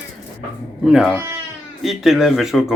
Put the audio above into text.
No i tyle wyszło.